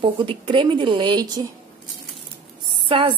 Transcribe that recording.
Pouco de creme de leite,